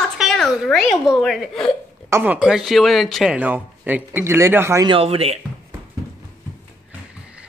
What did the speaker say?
Channel's reborn. I'm gonna crush you in the channel and get your little hyena over there.